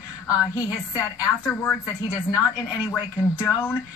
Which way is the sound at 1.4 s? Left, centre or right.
Left.